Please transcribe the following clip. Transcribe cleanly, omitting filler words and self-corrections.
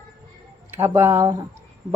हा.